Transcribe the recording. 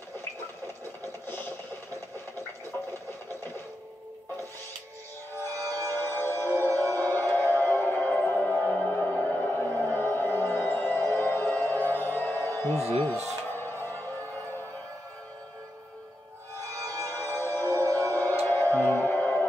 Who's this?